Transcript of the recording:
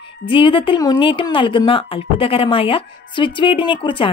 ജീവിതത്തിൽ മുന്നേറ്റം നൽകുന്ന അത്ഭുതകരമായ സ്വിച്ച് വേർഡിനെ കുറിച്ചാണ്.